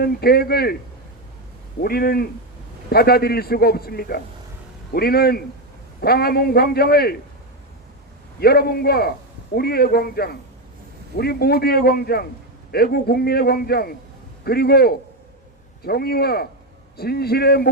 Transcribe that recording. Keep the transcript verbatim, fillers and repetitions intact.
계획을 우리는 받아들일 수가 없습니다. 우리는 광화문 광장을 여러분과 우리의 광장, 우리 모두의 광장, 애국 국민의 광장, 그리고 정의와 진실의